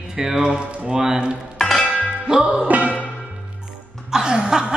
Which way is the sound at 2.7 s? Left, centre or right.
Right.